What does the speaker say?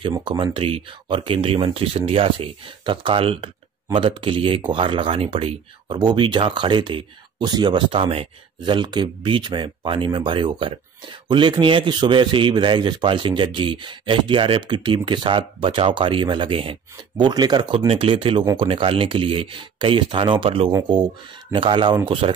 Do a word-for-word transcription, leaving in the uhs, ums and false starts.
के मुख्यमंत्री और केंद्रीय मंत्री सिंधिया से तत्काल मदद के लिए गुहार लगानी पड़ी और वो भी जहां खड़े थे उसी अवस्था में जल के बीच में पानी में भरे होकर। उल्लेखनीय है कि सुबह से ही विधायक जसपाल सिंह जज्जी एसडीआरएफ की टीम के साथ बचाव कार्य में लगे हैं। बोट लेकर खुद निकले थे लोगों को निकालने के लिए। कई स्थानों पर लोगों को निकाला, उनको सुरक्षित।